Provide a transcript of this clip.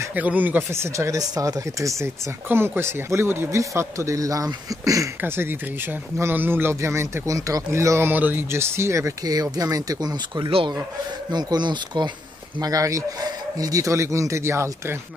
Ero l'unico a festeggiare d'estate, che tristezza. Comunque sia, volevo dirvi il fatto della casa editrice. Non ho nulla ovviamente contro il loro modo di gestire, perché ovviamente conosco il loro, non conosco magari il dietro le quinte di altre.